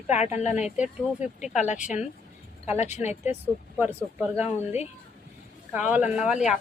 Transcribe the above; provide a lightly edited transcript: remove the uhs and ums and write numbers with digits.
ప్యాటర్న్లోనైతే 250 collection. Collection అయితే super సూపర్గా ఉంది. కావాలన్న వాళ్ళు.